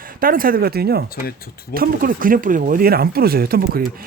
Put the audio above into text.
다른 차들 같은 경우는요. 전에 저 두 번 턴버클이 그냥 부러져 먹어요. 얘는 안 부러져요. 턴버클이.